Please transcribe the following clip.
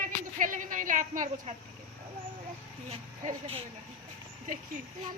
কিন্তু ফেললে কিন্তু আমি লাফ মারবো ছাদ থেকে। না, ফেলতে হবে না, দেখি।